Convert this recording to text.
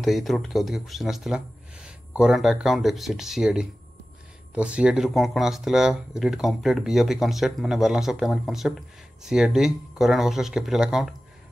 ତ ଏଇଥିରୁ ଟିକେ ଅଧିକ କ୍ୱେଶ୍ଚନ୍ ଆସିଥିଲା। Current account deficit, CAD। ତ ସିଏଡିରୁ କ'ଣ କ'ଣ ଆସିଥିଲା? Read complete BOP concept, ମାନେ balance of payment concept, CAD, current versus capital account.